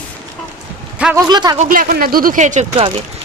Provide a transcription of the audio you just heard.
থাক ওগুলো, থাক ওগুলো এখন না, দুধু খেয়েছো একটু আগে।